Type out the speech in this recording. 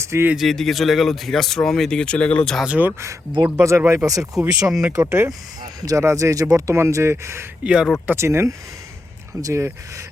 যে এদিকে চলে গেল ধীরাশ্রম, এদিকে চলে গেল ঝাঝর, বোর্ডবাজার বাইপাসের খুবই সন্নিকটে। যারা যে বর্তমান যে রোডটা চিনেন, যে